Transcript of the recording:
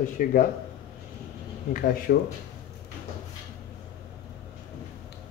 Chegar, encaixou.